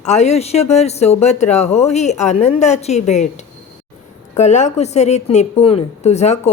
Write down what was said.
आयुष्यभर सोबत राहो ही आनंदाची भेट. कलाकुसरीत निपुण तुझा.